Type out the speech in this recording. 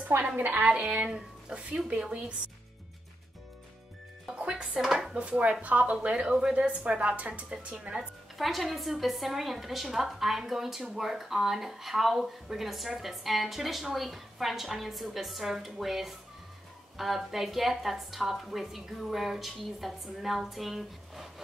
This point, I'm going to add in a few bay leaves. A quick simmer before I pop a lid over this for about 10 to 15 minutes. French onion soup is simmering and finishing up. I am going to work on how we're going to serve this. And traditionally, French onion soup is served with a baguette that's topped with Gruyere cheese that's melting.